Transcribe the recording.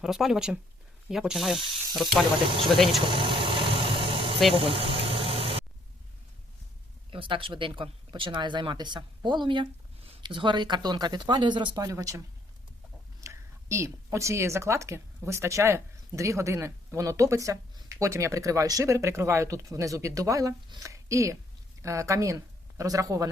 Розпалювачем я починаю розпалювати швиденько цей вогонь. І ось так швиденько починає займатися полум'я. Згори картонка підпалює з розпалювачем. І оцієї закладки вистачає 2 години. Воно топиться. Потім я прикриваю шибер, прикриваю тут внизу піддувайла. І камін розрахований.